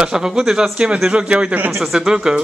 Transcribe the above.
Și-a făcut deja scheme de joc, ia uite cum să se ducă.